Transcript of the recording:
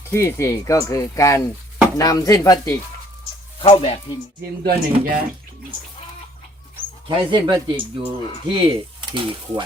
ที่สี่ก็คือการนำเส้นพลาสติก เข้าแบบพิมพ์พิมพ์ตัวหนึ่งจะ ใช้เส้นพลาสติกอยู่ที่4 ขวด